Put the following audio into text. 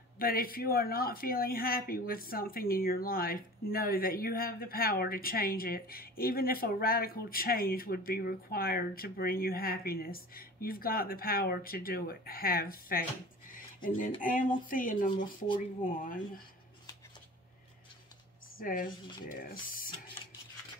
But if you are not feeling happy with something in your life, know that you have the power to change it, even if a radical change would be required to bring you happiness. You've got the power to do it. Have faith. And then Amalthea number 41 says this.